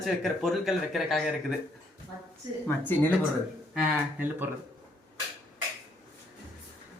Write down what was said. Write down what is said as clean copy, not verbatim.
வைக்கிற பொருட்கள் வைக்கிறதுக்காக இருக்குது. மச்சி நெல் போடுறது. நெல் போடுறது.